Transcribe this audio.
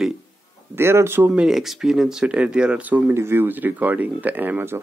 There are so many experiences and there are so many views regarding the aims of.